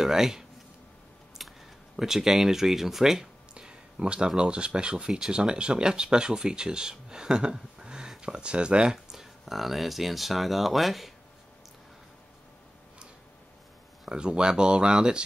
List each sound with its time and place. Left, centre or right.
0.0 s speech: centre
1.4 s a sound: centre
2.0 s speech: centre
8.9 s speech: centre
14.0 s speech: centre